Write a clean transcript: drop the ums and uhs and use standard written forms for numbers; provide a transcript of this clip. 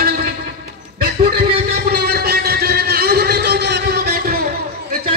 ବ୍ୟାକଫୁଟରେ ଖେଳିଥିଲା, ପୁନର୍ବାର ପଏଣ୍ଟ ଅଛି। ଆଉ ଗୋଟେ ଚୌକା ବାପୁଙ୍କ ବ୍ୟାଟରୁ।